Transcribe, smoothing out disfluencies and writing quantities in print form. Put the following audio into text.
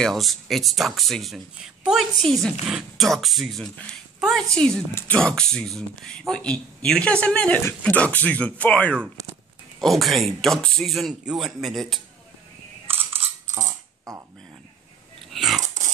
It's duck season. Bird season. Duck season. Bird season. Duck season. Oh, you just a minute. Duck season. Fire. Okay, duck season, you admit it. Oh man. No.